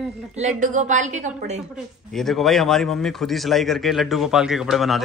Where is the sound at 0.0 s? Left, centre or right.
Centre.